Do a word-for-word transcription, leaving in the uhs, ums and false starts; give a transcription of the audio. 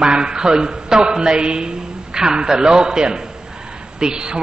បានឃើញទោសនៃខន្ធលោកទៀតទី។